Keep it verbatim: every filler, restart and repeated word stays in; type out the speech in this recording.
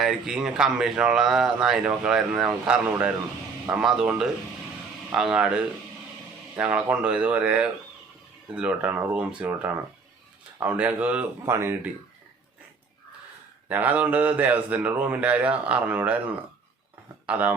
ഇങ്ങനെ കമ്മീഷനുള്ള നായിന്റെ മക്കളായിരുന്നു, നമുക്ക് അറിഞ്ഞുകൂടായിരുന്നു. നമ്മ അതുകൊണ്ട് അങ്ങാട് ഞങ്ങളെ കൊണ്ടുപോയത് ഒരേ ഇതിലോട്ടാണ്, റൂംസിലോട്ടാണ്. അതുകൊണ്ട് ഞങ്ങൾക്ക് പണി കിട്ടി. ഞങ്ങൾ അതുകൊണ്ട് ദേവസ്വത്തിന്റെ റൂമിന്റെ കാര്യം അറിഞ്ഞുകൂടായിരുന്നു. അതാ.